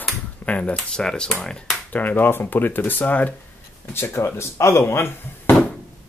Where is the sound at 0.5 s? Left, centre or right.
Left.